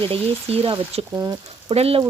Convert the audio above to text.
எடையை சீராக வச்சுக்கும். உடலில்.